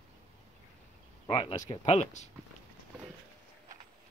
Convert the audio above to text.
Right, let's get pellets.